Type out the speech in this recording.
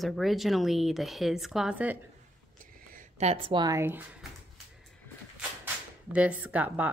Originally the his closet. That's why this got bought.